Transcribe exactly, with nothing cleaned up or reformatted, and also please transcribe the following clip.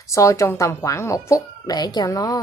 Sôi trong tầm khoảng một phút để cho nó.